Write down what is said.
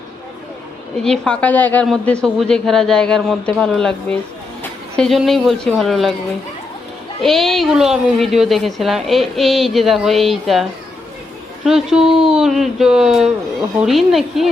এই যে ফাঁকা জায়গার মধ্যে, সবুজে ঘেরা জায়গার মধ্যে ভালো লাগবে, সেই জন্যই বলছি ভালো লাগবে। এইগুলো আমি ভিডিও দেখেছিলাম। এই যে দেখো, এইটা প্রচুর হরিণ নাকি।